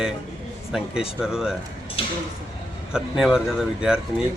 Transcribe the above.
ಸಂಕೇಶ್ವರದ 10ನೇ ವರ್ಗದ ವಿದ್ಯಾರ್ಥಿನಿ.